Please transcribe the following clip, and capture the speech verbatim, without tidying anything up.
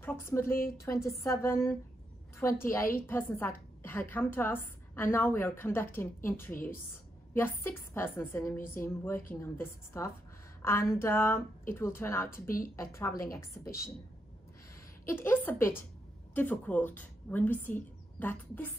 Approximately twenty-seven, twenty-eight persons that have come to us, and now we are conducting interviews. We are six persons in the museum working on this stuff, and um, it will turn out to be a traveling exhibition. It is a bit difficult when we see that this